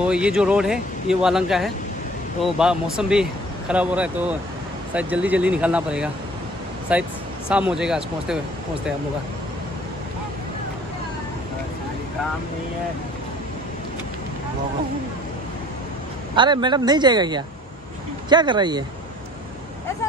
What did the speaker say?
तो ये जो रोड है ये वालंग का है। तो मौसम भी ख़राब हो रहा है तो शायद जल्दी जल्दी निकलना पड़ेगा, शायद शाम हो जाएगा आज पहुँचते पहुँचते हम लोग का। काम नहीं है। अरे मैडम नहीं जाएगा क्या? क्या कर रही है? ऐसा।